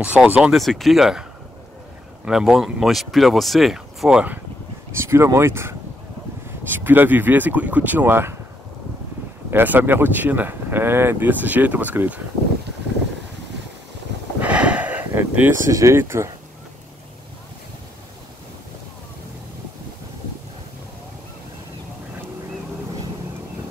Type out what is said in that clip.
Um solzão desse aqui, galera, não é bom, não inspira você? Pô, inspira muito. Inspira a viver e continuar. Essa é a minha rotina. É desse jeito, meus queridos. É desse jeito.